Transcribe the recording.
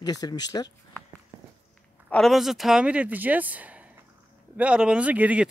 Getirmişler. Arabanızı tamir edeceğiz ve arabanızı geri getireceğiz.